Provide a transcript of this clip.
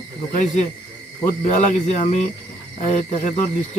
ঢুকাইছে, বহুত বেয়া লাগিছে। আমি তেখেতৰ দৃষ্টি।